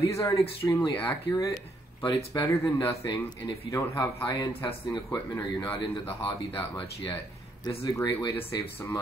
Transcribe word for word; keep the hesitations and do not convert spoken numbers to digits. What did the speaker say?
These aren't extremely accurate, but it's better than nothing, and if you don't have high-end testing equipment or you're not into the hobby that much yet, this is a great way to save some money.